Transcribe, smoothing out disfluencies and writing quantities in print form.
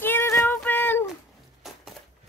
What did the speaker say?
Get it open!